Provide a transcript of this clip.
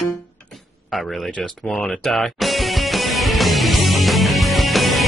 I really just wanna die.